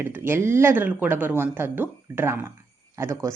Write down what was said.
ಹಿಡಿದು ಎಲ್ಲದರಲ್ಲೂ ಕೂಡ ಬರುವಂಥದ್ದು ಡ್ರಾಮಾ. ಅದಕ್ಕೋಸ್ಕರ.